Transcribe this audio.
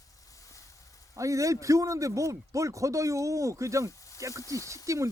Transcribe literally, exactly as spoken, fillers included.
아니, 내일 비 오는데 뭐, 뭘 걷어요. 그냥 깨끗이 씻기면.